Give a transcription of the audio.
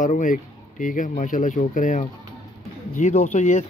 रहा हूँ एक, ठीक है, माशाल्लाह शौक करें आप। जी दोस्तों, ये।